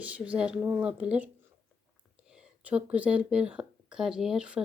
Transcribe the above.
İş üzerine olabilir. Çok güzel bir kariyer.